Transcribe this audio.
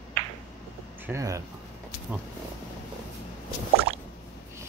Shit. Huh.